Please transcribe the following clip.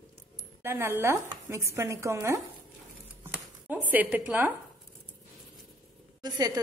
நல்லா மிக்ஸ் பண்ணிக்கோங்க. சேர்த்துக்கலாம். சேர்த்து.